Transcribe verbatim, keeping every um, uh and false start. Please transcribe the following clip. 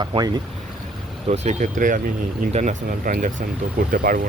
হয়নি। তো সেক্ষেত্রে আমি ইন্টারন্যাশনাল ট্রানজ্যাকশান তো করতে পারবো।